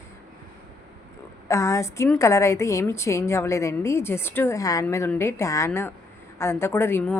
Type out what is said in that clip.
Skin colour అయితే ఏమీ change అవ్వలేదండి. జస్ట్ హ్యాండ్ మీద ఉండే ట్యాన్ అదంతా కూడా రిమూవ్.